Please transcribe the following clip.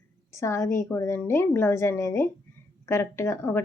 సాగదీయకూడదండి blouse అనేది. కరెక్ట్గా.